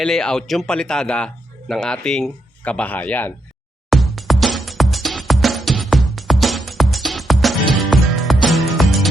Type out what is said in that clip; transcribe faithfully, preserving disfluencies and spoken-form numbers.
Layout yung palitada ng ating kabahayan.